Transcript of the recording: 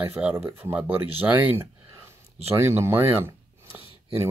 Out of it for my buddy Zane. Zane the man. Anyway.